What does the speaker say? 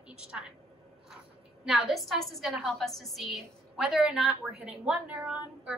each time. Now this test is going to help us to see whether or not we're hitting one neuron or